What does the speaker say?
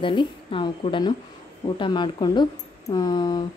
ನಾವು ಕೂಡ ಊಟ ಮಾಡಿಕೊಂಡು.